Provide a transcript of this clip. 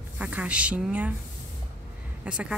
A caixinha. Essa